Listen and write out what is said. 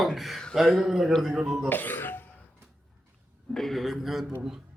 லைவை கடத்தி கொண்டு இருந்தோம். ஓகே, கதைப்போம்.